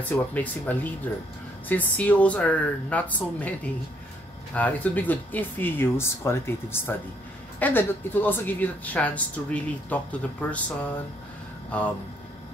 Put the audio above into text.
Say what makes him a leader. Since CEOs are not so many, it would be good if you use qualitative study. And then it will also give you the chance to really talk to the person.